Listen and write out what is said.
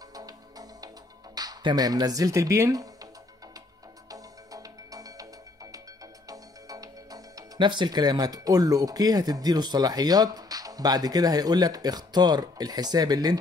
تمام، نزلت ال PN. نفس الكلام هتقول له okay، هتديله الصلاحيات. بعد كده هيقول لك اختار الحساب اللي انت.